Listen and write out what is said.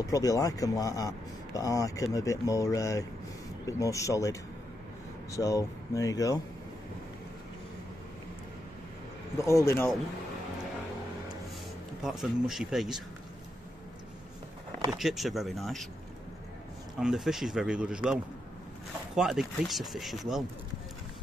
Probably like them like that, but I like them a bit more solid. So there you go. But all in all, apart from the mushy peas, the chips are very nice, and the fish is very good as well. Quite a big piece of fish as well.